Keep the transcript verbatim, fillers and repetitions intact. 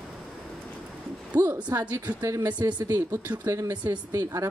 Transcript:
Bu sadece Kürtlerin meselesi değil, bu Türklerin meselesi değil, Arap.